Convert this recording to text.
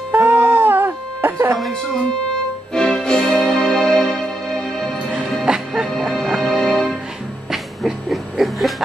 Hello. He's coming soon.